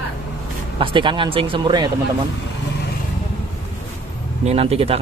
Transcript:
Pastikan kancing semurnya ya teman-teman. Ini nanti kita